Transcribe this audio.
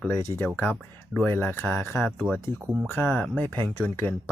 เลยทีเดียวครับ ด้วยราคาค่าตัวที่คุ้มค่าไม่แพงจนเกินไป